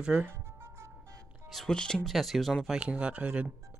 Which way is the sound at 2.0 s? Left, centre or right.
Centre.